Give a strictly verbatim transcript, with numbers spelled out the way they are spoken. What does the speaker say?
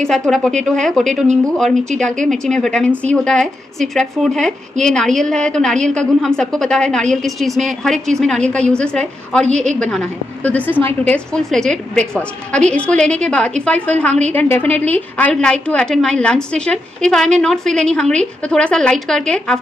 के साथ थोड़ा पोटैटो है, पोटैटो नींबू और मिर्ची डाल के, मिर्ची में विटामिन सी होता है, सिट्रक फूड है। ये नारियल है, तो नारियल का गुण हम सबको पता है, नारियल किस चीज़ में, हर एक चीज़ में नारियल का यूजेस है। और ये एक बनाना है। तो this is my today's full fledged breakfast. अभी इसको लेने के बाद if I feel hungry then definitely I would like to attend my lunch session. If I may not feel any hungry तो थोड़ा सा लाइट करके।